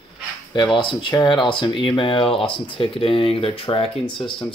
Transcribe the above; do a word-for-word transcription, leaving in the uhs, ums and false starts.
They have awesome chat, awesome email, awesome ticketing. Their tracking system.